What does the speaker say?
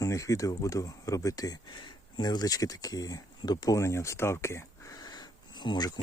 Основних відео буду робити невеличкі такі доповнення, вставки. Ну, може,